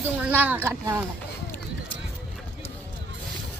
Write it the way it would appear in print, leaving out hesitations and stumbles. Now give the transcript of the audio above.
நான் காட்டுறேன் வாங்க.